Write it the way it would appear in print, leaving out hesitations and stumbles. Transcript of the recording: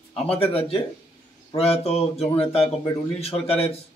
আমাদের রাজ্যে প্রয়াত জননেতা কমরেড অনিল সরকারের।